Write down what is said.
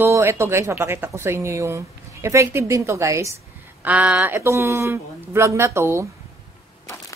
So, eto guys, papakita ko sa inyo yung effective din to guys. Itong vlog na to,